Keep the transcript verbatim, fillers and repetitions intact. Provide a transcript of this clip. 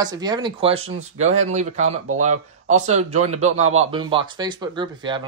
If you have any questions, go ahead and leave a comment below. Also, join the Built Not Bought Boombox Facebook group if you haven't.